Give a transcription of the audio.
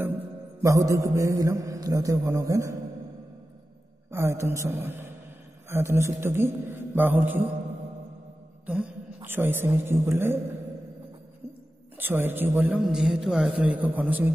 বাহু দৈর্ঘ্য পেয়ে গেলাম, তাহলে অতএব ঘনকের আয়তন সমান, আয়তনের সূত্র কি? বাহুর কিউব, তো 6 সেমির কিউব করলে 6-এর কিউব বললাম, যেহেতু আয়তনের একক ঘন সেমি।